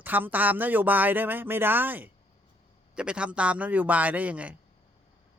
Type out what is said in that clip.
ทำตามนโยบายได้ไหมไม่ได้ จะไปทำตามนโยบายได้ยังไง